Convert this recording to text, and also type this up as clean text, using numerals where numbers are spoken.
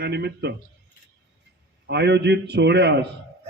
निमित्त आयोजित सोहळ्यास.